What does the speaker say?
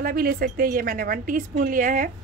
भी ले सकते हैं। ये मैंने 1 टीस्पून लिया है।